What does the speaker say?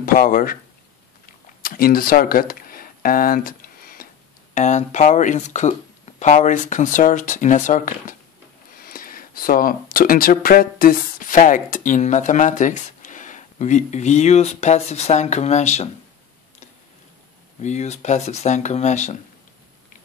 Power in the circuit, and power is conserved in a circuit. So to interpret this fact in mathematics, we use passive sign convention. We use passive sign convention.